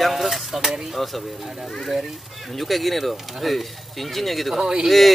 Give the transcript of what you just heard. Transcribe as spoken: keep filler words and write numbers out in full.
Yang terus strawberry. Oh, strawberry. Ada blueberry. Nunjuknya gini dong. Wih, cincinnya gitu kan. Oh, iya.